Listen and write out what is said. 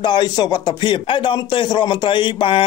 ដោយសុវត្ថិភាព។ ឯកឧត្តមទេសរដ្ឋមន្ត្រីបាន